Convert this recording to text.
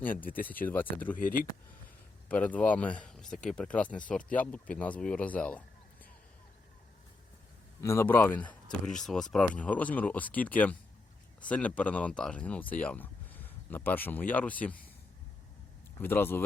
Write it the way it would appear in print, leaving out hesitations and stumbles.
2022 рік. Перед вами ось такий прекрасний сорт яблук під назвою Розела. Не набрав він цьогоріч свого справжнього розміру, оскільки сильне перенавантаження, ну це явно. На першому ярусі відразу.